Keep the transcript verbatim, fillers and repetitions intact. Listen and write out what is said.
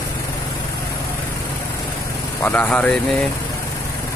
Pada hari ini.